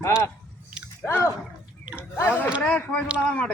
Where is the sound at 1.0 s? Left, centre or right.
Left.